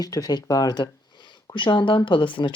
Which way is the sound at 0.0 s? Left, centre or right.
Left.